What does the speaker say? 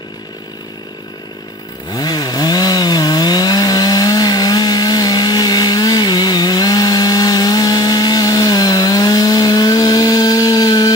(no speech)